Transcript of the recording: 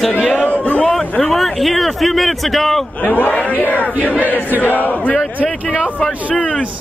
Of you who weren't here a few minutes ago, we are taking off our shoes.